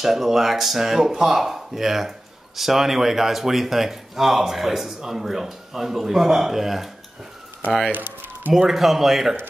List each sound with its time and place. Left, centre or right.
0.0 s speech: centre
7.9 s a sound: right
8.5 s speech: centre